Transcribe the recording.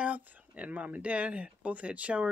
And Mom and Dad both had showers.